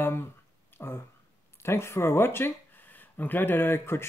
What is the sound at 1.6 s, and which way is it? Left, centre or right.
Speech, left.